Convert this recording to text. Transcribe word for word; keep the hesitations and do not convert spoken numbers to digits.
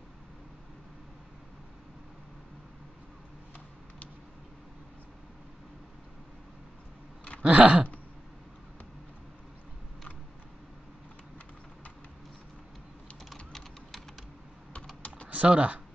Soda.